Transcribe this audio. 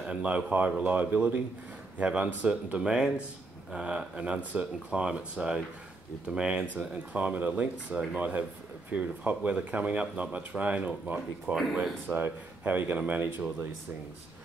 And low-high reliability. You have uncertain demands and uncertain climate, so your demands and climate are linked, so you might have a period of hot weather coming up, not much rain, or it might be quite wet, so how are you going to manage all these things?